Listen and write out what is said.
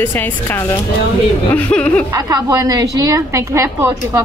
Descer a escada. Acabou a energia, tem que repor aqui com a